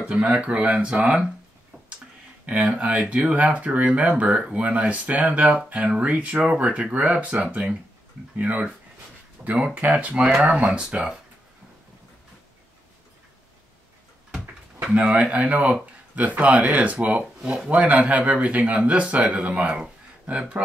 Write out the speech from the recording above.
The macro lens on, and I do have to remember when I stand up and reach over to grab something, you know, don't catch my arm on stuff. Now I know the thought is, well, why not have everything on this side of the model?